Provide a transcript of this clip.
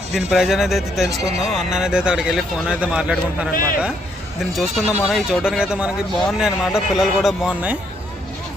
దీని ప్రైస్ అనేది అయితే తెలుసుకుందాం. అన్న అనేది అయితే అక్కడికి వెళ్ళి ఫోన్ అయితే మాట్లాడుకుంటున్నారనమాట. దీన్ని చూసుకుందాం మనం. ఈ చూడడానికి అయితే మనకి బాగున్నాయి అనమాట. పిల్లలు కూడా బాగున్నాయి.